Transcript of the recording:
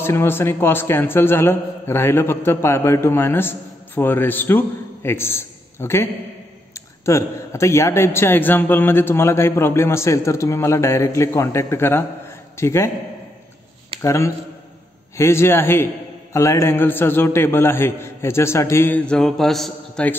Inverse आणि cos cancel झालं, राहिलं फक्त pi by two minus four raise to x. Okay, तर आता या टाईपच्या एक्झाम्पलमध्ये तुम्हाला काही प्रॉब्लेम असेल तर तुम्ही मला डायरेक्टली कॉन्टॅक्ट करा. ठीक आहे, कारण हे जे आहे अलाइड अँगलचा जो टेबल आहे, ह्याच्यासाठी जवळपास आता एक.